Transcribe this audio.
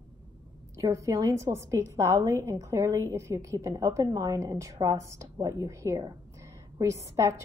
Your feelings will speak loudly and clearly if you keep an open mind and trust what you hear. Respect